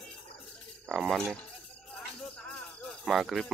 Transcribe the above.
Aman nih. Maghrib.